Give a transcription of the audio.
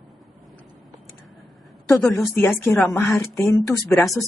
Todos los días quiero amarte en tus brazos.